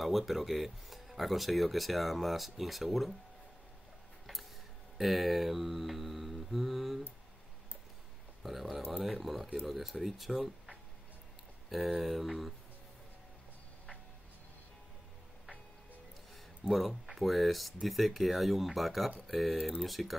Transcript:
Web, pero que ha conseguido que sea más inseguro. Vale. Bueno, aquí lo que os he dicho. Bueno, pues dice que hay un backup, Music.